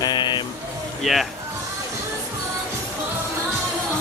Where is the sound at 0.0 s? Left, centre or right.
Left.